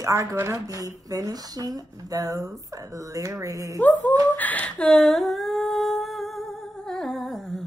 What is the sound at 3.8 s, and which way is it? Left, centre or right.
Speech, left.